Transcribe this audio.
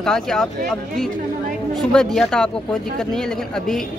कहा कि आप अब भी सुबह दिया था, आपको कोई दिक्कत नहीं है, लेकिन अभी।